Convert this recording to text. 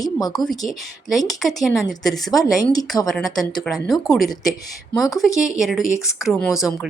ಮಗುವಿಗೆ ಲೈಂಗಿಕತೆಯನ್ನು ನಿರ್ಧರಿಸುವ ಲೈಂಗಿಕ ವರ್ಣತಂತುಗಳನ್ನು ಕೂಡಿರುತ್ತೆ. ಮಗುವಿಗೆ ಎರಡು ಎಕ್ಸ್ ಕ್ರೋಮೋಸೋಮ್ಗಳು.